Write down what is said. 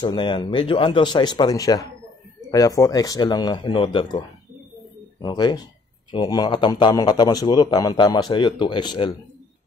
Na yan. Medyo undersized pa rin siya. Kaya 4XL ang in-order ko. Okay? So, mga katamtamang katawan siguro, tamang-tama sa iyo, 2XL.